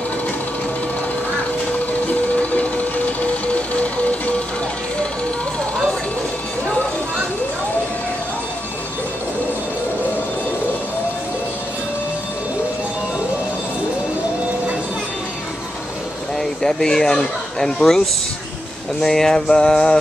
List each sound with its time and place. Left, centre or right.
2.0 s vehicle: left
16.3 s speech: centre
18.9 s a sound: centre